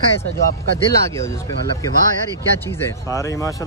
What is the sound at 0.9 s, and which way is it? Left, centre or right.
Speech, centre.